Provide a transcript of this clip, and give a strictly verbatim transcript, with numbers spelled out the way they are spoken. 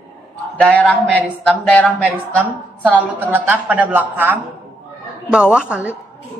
Daerah meristem, daerah meristem selalu terletak pada belakang. Bawah kali.